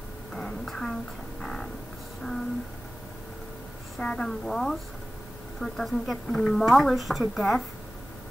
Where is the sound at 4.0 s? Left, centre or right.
Centre.